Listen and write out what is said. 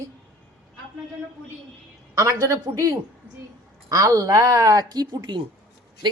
আপনার জন্য পুডিং। আমার জন্য পুডিং? জি। আল্লাহ, কি পুডিং!